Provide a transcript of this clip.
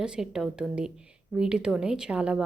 Set అవుతుంది. వీటితోనే చాలా బాగా.